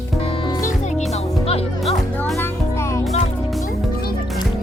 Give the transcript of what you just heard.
무슨 색이 나올까, 얘들아? 노란색. 노란색도 무슨 색깔?